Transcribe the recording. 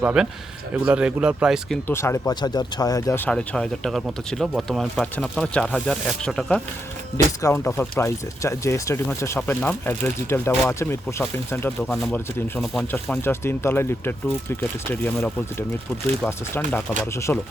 পাবেন। এগুলোর regular price কিন্তু ৫,৫০০, ৬,০০০, ৬,৫০০ টাকার মতো ছিল। বর্তমানে পাচ্ছেন আপনারা ৪,১০০ টাকা ডিসকাউন্ট অফার প্রাইসে। জে ট্রেডিং হচ্ছে শপের নাম, অ্যাড্রেস ডিটেল দেওয়া আছে। মিরপুর শপিং সেন্টার, দোকান নম্বর হচ্ছে 349 50, তিনতলায়, লিফটের 2, ক্রিকেট স্টেডিয়ামের অপোজিটে, মিরপুর 2 বাস স্ট্যান্ড, ঢাকা 1216।